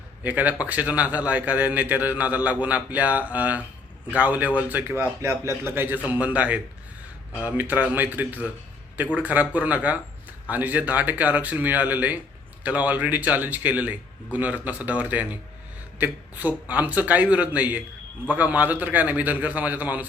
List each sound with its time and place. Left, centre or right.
0.2 s a man's voice: centre
4.8 s a man's voice: right